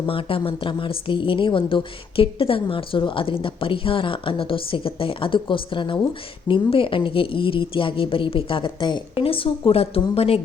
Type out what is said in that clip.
ಮಾಟ ಮಂತ್ರ ಮಾಡಿಸ್ಲಿ, ಏನೇ ಒಂದು ಕೆಟ್ಟದಾಗಿ ಮಾಡಿಸೋರು ಅದರಿಂದ ಪರಿಹಾರ ಅನ್ನೋದು ಸಿಗುತ್ತೆ. ಅದಕ್ಕೋಸ್ಕರ ನಾವು ನಿಂಬೆ ಹಣ್ಣಿಗೆ ಈ ರೀತಿಯಾಗಿ ಬರೀಬೇಕಾಗತ್ತೆ. ಮೆಣಸು ಕೂಡ ತುಂಬಾನೇ.